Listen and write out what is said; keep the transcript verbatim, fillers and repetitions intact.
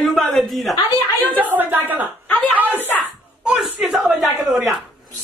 Cayuubaa la diida. Adi cayuub. Isa qaba jaakada. Adi cayuubta. Us, isa qaba jaakada, waryaa.